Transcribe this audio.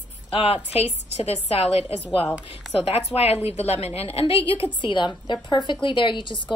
taste to this salad as well. So that's why I leave the lemon in. And you could see them. They're perfectly there. You just go.